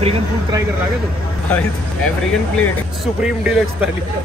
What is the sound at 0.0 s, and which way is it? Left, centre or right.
Speech, centre.